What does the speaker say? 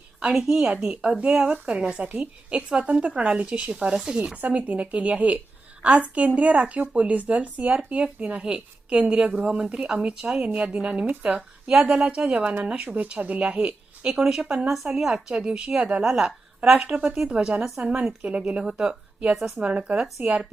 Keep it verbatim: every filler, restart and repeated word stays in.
आणि ही यादी अद्ययावत करण्यासाठी एक स्वतंत्र प्रणालीची शिफारसही समितीनं केली आहे. आज केंद्रीय राखीव पोलीस दल सीआरपीएफ दिन आहे. केंद्रीय गृहमंत्री अमित शाह यांनी या दिनानिमित्त या दलाच्या जवानांना शुभेच्छा दिल्या आहे. एकोणीसशे पन्नास साली आजच्या दिवशी या दलाला राष्ट्रपती ध्वजानं सन्मानित केलं गेलं होतं. याचं स्मरण करत सीआरपी.